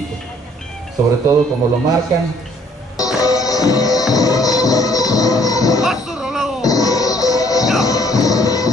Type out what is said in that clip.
Sobre todo como lo marcan. ¡Paso rolado!